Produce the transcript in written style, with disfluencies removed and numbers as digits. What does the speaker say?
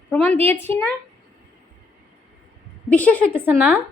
প্রমাণ দিয়েছি না? বিশ্বাস হইতেছে না?